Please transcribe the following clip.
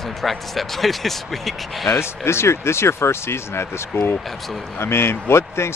Practice that play this week. Now this your first season at the school. Absolutely. I mean, what things